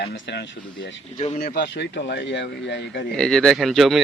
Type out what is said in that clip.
শুধু দিয়ে আসি। জমিনের পাশেই টলা গাড়ি। এই যে দেখেন জমি।